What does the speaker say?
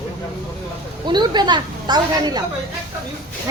উনি উঠবে না, তাও উঠে নিলাম।